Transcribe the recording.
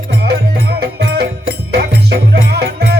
ઘર અંબર નગસુરા.